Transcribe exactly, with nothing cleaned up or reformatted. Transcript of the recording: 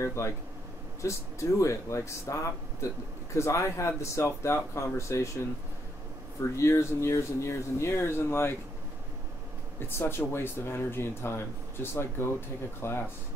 Like, just do it. Like, stop. Because I had the self-doubt conversation for years and years and years and years, and like, it's such a waste of energy and time. Just like, go take a class.